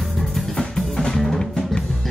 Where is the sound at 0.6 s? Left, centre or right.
Centre.